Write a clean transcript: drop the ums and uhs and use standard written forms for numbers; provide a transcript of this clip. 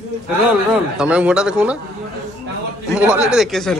Roll roll. ତମେ ମୁହଁଟା ଦେଖୁନ, ମୁଁ ଅଲରେଡି ଦେଖେଇ ସାରିଲି।